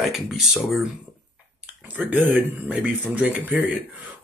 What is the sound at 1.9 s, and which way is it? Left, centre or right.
Speech, right.